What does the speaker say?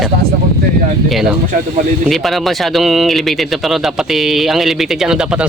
Taas na konti yan. Hindi Yan, oh. masyado malinis. Hindi pa naman masyadong elevated to, pero dapat eh, ang elevated dyan, ano dapat ang